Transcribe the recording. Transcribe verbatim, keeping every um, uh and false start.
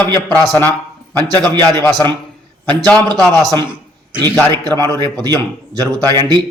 ప్రాసన, పంచగవ్యాదివాసనం, పంచామృతావాసం ఈ కార్యక్రమాలు రేపు ఉదయం జరుగుతాయండి.